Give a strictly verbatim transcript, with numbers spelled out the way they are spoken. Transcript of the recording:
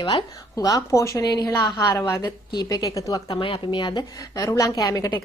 දේවල් හුඟක් පෝෂණය නිහළ ආහාර වර්ග කීපයක එකතුවක් තමයි අපි මේ අද රුලන් කෑම එකට.